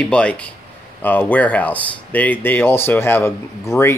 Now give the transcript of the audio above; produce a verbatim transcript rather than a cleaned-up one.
Bike uh, Warehouse. They, they also have a great